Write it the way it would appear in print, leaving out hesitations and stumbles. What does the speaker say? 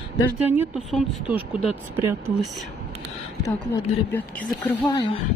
Дождя нет, но солнце тоже куда-то спряталось. Так, ладно, ребятки, закрываю.